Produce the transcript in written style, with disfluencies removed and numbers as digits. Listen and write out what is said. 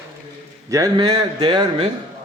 Gelmeye değer mi?